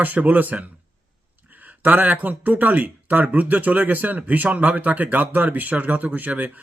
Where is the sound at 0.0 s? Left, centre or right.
Right.